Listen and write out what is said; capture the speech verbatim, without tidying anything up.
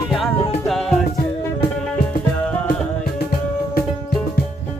আলতা চুড়ি আয়না।